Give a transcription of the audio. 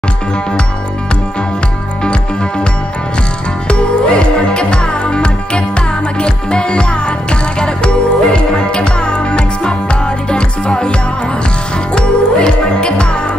Ooh, ma che va, ma che va, ma che bella. Can I get a ooh, ma che va, makes my body dance for ya. Ooh, ma che va.